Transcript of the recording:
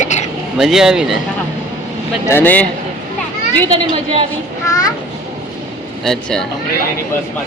મજા આવી ને? તને? જીવ, તને મજા આવી? અચ્છા. અમરેલીની બસમાં.